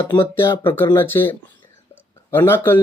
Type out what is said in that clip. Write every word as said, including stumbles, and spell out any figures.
आत्महत्या प्रकरणाचे अनाकलनीय.